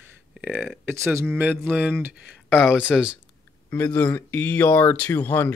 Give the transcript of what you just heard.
Yeah, it says Midland. Oh, it says Midland ER200.